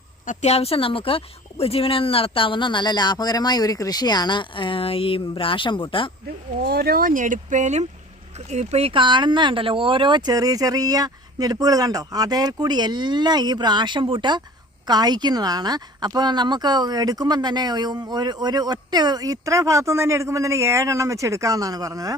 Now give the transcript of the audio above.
അത്യാവശ്യം നമുക്ക് ഉപജീവനം നടത്താവുന്ന നല്ല ലാഭകരമായ ഒരു കൃഷിയാണ് ഈ പാഷൻ ഫ്രൂട്ട്. ഇത് ഓരോ ഞെടുപ്പേലും ഇപ്പോൾ ഈ കാണുന്നുണ്ടല്ലോ ഓരോ ചെറിയ ചെറിയ ഞെടുപ്പുകൾ കണ്ടോ, അതേ കൂടി എല്ലാം ഈ പാഷൻ ഫ്രൂട്ട് കായ്ക്കുന്നതാണ്. അപ്പോൾ നമുക്ക് എടുക്കുമ്പം തന്നെ ഒരു ഒറ്റ ഇത്രയും ഭാഗത്തു നിന്ന് തന്നെ എടുക്കുമ്പം തന്നെ 7 എണ്ണം വെച്ച് എടുക്കാമെന്നാണ് പറഞ്ഞത്.